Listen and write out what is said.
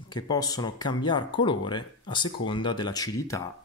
che possono cambiare colore a seconda dell'acidità.